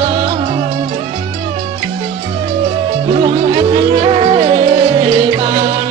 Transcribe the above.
រស់ឥតបាន។